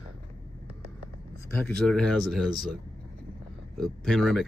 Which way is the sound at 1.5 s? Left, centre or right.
Centre.